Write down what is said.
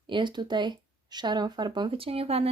Jest tutaj szarą farbą wycieniowany.